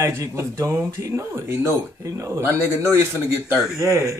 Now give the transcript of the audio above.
Magic was doomed. He knew it. He knew it. He knew it. My nigga knew he was finna get 30. Yeah.